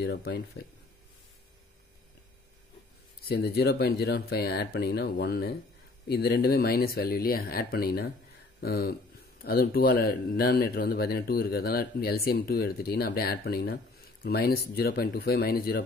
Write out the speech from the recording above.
0.5. So இந்த 0.05 add பண்ணிங்கன்னா 1, இந்த ரெண்டுமே மைனஸ் வேல்யூ இல்லையா, ஆட் பண்ணிங்கன்னா அதுவும் 2ஆல் டினாமினேட்டர் வந்து பார்த்தீங்கன்னா 2 இருக்கிறதுனால எல்சிஎம் 2 எடுத்துட்டிங்கன்னா அப்படியே ஆட் பண்ணிங்கன்னா -0.25 -0.